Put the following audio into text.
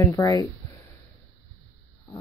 Bright.